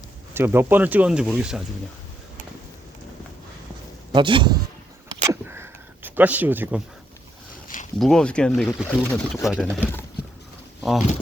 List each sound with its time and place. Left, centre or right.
0.3 s speech: centre
4.1 s speech: centre
5.2 s a sound: centre
7.9 s speech: centre
10.8 s pigeon: centre